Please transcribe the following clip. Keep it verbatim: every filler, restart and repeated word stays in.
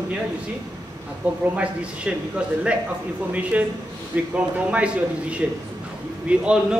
Here you see, a compromise decision because the lack of information will compromise your decision. We all know.